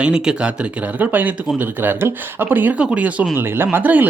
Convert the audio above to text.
பயணிக்க காத்திருக்கிறார்கள், பயணித்துக் கொண்டிருக்கிறார்கள். அப்படி இருக்கக்கூடிய சூழ்நிலையில் மதுரையில்